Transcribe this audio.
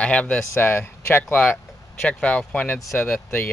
I have this check valve pointed so that the